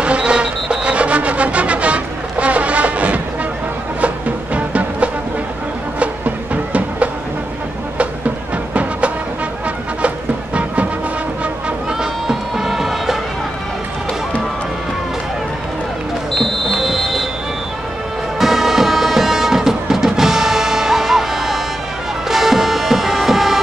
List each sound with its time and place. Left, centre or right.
0.0 s music: centre
4.6 s music: right
10.0 s music: right
12.0 s music: centre
16.3 s music: centre
18.4 s music: centre